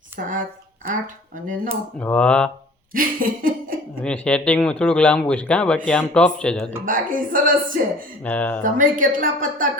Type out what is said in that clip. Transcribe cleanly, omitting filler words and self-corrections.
7, 8 અને 9. વાહ, હવે સેટિંગમાં થોડુંક લાંબુ છે કાં, બાકી આમ ટોપ છે જાદુ. બાકી સરસ છે. હા. તમે કેટલા પત્તા?